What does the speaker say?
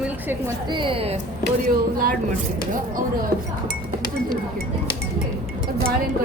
Milk shake ಮತ್ತು Oreo Lad ಮಾಡ್ತಿದ್ರು ಅವರು. ಬಾಳೆಹಣ್ಣು.